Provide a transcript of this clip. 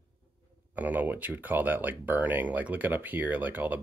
I don't know what you would call that, like burning. Like look it up here, like all the